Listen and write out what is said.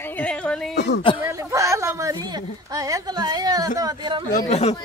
Cangrejo, le pasa a María. A ella la estaba tirando.